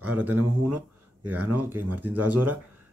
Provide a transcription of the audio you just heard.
Ahora tenemos uno que ganó, que es Martín Llaryora.